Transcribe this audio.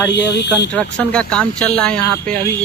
और ये अभी कंस्ट्रक्शन का काम चल रहा है यहाँ पे, अभी।